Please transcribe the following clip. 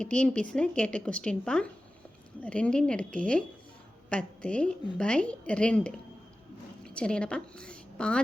டிஎன்பிஎஸ்சியில் கேட்ட கொஸ்டின்ப்பா. 2இன் அடுக்கு 10 பை 2. சரியானப்பா? பாதி.